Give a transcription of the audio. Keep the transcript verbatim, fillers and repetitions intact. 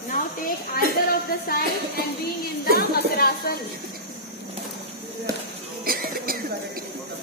Now take either of the side and being in the Makarasana.